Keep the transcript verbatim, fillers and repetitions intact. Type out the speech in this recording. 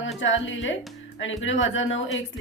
चार लिहिले आणि इकडे वजा नऊ एक्स.